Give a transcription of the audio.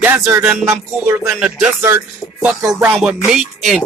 Desert and I'm cooler than the desert. Fuck around with me and